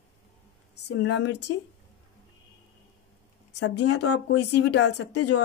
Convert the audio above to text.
शिमला मिर्ची। सब्जियां तो आप कोई सी भी डाल सकते जो।